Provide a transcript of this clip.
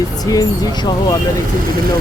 CNG সহ আমরা দেখছি বিভিন্ন।